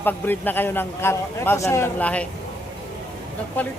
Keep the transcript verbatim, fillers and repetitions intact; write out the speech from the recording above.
Pag-breed na kayo ng cat, Oh, eto, sir. magandang lahi. Nagpalit.